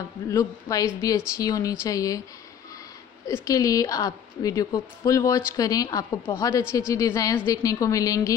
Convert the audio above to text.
Look wise भी अच्छी होनी चाहिए। इसके लिए आप वीडियो को फुल वॉच करें, आपको बहुत अच्छी अच्छी डिज़ाइंस देखने को मिलेंगी।